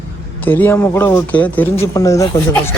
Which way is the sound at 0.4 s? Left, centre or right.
Centre.